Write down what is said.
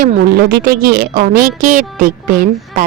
মূল্য দিতে গিয়ে অনেকে দেখবেন।